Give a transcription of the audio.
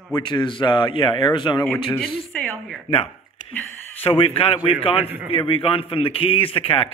Which is, yeah, Arizona, which is... And we didn't sail here. No. So we've gone from the Keys to cactus.